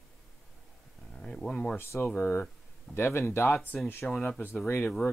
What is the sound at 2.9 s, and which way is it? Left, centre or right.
Speech, left.